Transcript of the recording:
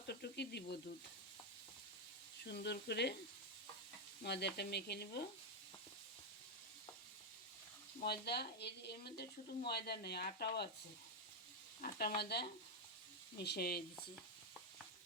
ততটুকুই দিব দুধ। সুন্দর করে ময়দাটা মেখে নিব। ময়দা এর মধ্যে শুধু ময়দা নেই, আটাও আছে। আটা ময়দা মিশিয়ে দিছি।